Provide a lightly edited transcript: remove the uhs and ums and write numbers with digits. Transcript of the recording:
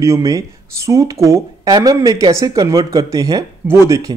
Video में सूत को mm में कैसे कन्वर्ट करते हैं वो देखेंगे।